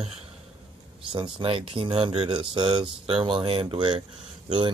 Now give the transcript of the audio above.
Since 1900 it says, thermal handwear. Really